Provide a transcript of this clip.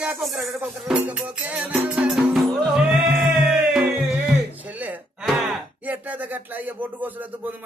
కొంకర చెల్లె ఎట్టయితే గట్ల అయ్య బొడ్డు కోసులద్దు.